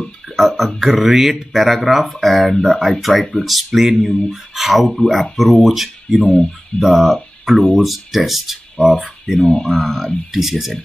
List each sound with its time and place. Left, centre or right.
0.4 s speech: centre
9.3 s speech: centre
9.7 s speech: centre